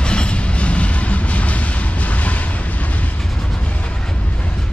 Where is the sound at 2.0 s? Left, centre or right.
Left.